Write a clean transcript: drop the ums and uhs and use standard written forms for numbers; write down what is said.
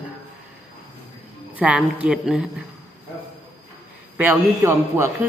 37 นะ ไปเอาอยู่จอมปลวกคือ